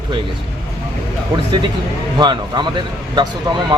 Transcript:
হয়ে গেছে। পরিস্থিতি খুব ভয়ানক। আমাদের ব্যস্ততম।